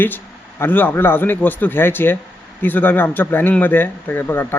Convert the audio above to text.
आणि आपल्याला अजून एक वस्तू घ्यायची आहे, ती सुद्धा आम्ही आमच्या प्लॅनिंगमध्ये आहे. तर बघा.